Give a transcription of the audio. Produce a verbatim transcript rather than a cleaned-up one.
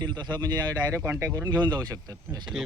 तसं म्हणजे direct contact करून घेऊन जाऊ शकतात असे लोक.